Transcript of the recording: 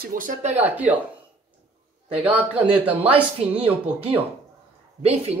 Se você pegar aqui, ó, pegar uma caneta mais fininha um pouquinho, ó, bem fininha.